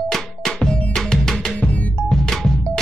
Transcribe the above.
(no speech)